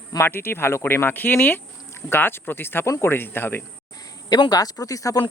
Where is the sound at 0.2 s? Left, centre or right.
Left.